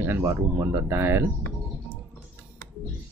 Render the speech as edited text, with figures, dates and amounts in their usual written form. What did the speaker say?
អនុវត្តរូបមន្តដដែល។